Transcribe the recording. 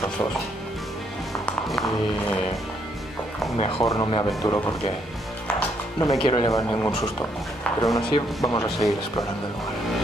Y mejor no me aventuro porque no me quiero llevar ningún susto. Pero aún así vamos a seguir explorando el lugar.